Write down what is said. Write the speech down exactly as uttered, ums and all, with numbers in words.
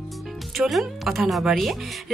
চলুন কথা না বাড়িয়ে।